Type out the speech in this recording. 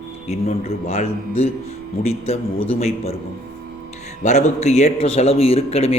இன்னொன்று வாழ்ந்து முடித்த முதுமை பருவம். வரவுக்கு ஏற்ற செலவு இருக்கணுமே.